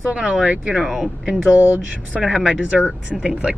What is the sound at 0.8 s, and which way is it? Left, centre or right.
Speech, centre.